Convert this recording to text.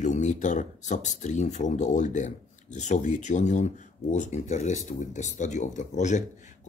Kilometer substream from the old dam. The Soviet Union was interested with the study of the project.